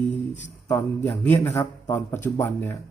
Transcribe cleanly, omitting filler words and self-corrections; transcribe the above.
ตอนอย่างเนี้ยนะครับ ตอนปัจจุบันเนี่ย